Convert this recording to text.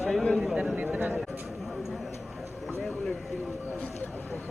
నిద్ర.